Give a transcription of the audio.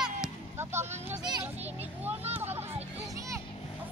Lapangannya sini dua nah, sama situ.